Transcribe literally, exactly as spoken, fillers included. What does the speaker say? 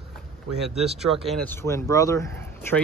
We had this truck and its twin brother trade.